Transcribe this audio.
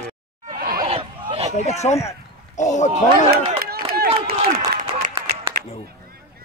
Strike it, son. Oh, corner. No.